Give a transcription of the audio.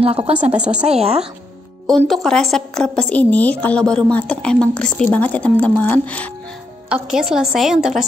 Lakukan sampai selesai ya. Untuk resep krepes ini, kalau baru mateng emang crispy banget ya teman-teman. Oke, selesai untuk resep.